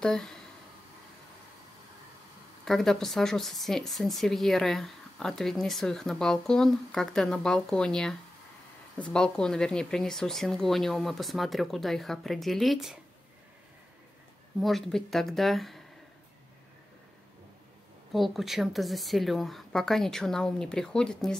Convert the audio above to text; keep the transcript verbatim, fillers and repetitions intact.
Когда посажу сансевьеры, отнесу их на балкон. Когда на балконе, с балкона, вернее, принесу сингониум и посмотрю, куда их определить. Может быть, тогда полку чем-то заселю. Пока ничего на ум не приходит, не